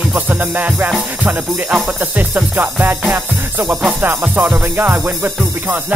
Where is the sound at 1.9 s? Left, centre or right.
Right.